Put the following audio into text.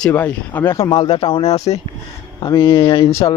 ভাই, আমি এখন মালদা টাউনে আছি। আমি ইনশাল্লাহ।